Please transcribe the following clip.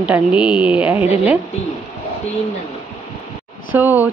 అండి ఈ idol. So.